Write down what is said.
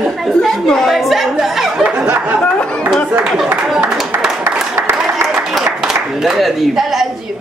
مش معقول. ده القديم. ده القديم.